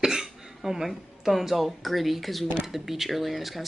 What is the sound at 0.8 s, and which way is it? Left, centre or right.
A woman's voice, centre.